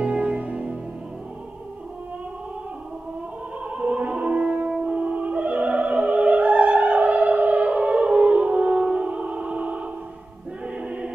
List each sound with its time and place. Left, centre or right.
0.0 s music: right
3.6 s opera: right
10.8 s choir: right